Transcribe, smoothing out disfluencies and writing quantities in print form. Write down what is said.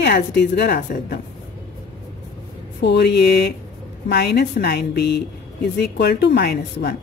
As it ఈజ్గా రాసేద్దాం. 4a minus 9b is equal to -1.